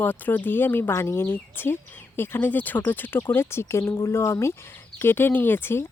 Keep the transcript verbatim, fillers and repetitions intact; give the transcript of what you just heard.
পত্র দিয়ে আমি বানিয়ে নিচ্ছি। এখানে যে ছোট ছোট করে চিকেনগুলো আমি কেটে নিয়েছি।